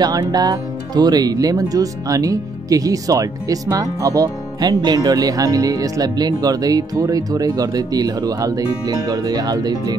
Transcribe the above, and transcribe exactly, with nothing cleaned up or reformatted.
अन्डा, थोरै lemon juice अनि केही सल्ट। यसमा अब ह्यान्ड ब्लेन्डरले हामीले यसलाई ब्लेन्ड गर्दै थोरै थोरै गर्दै तेलहरू हाल्दै ब्लेन्ड गर्दै हाल्दै ब्लेन्ड।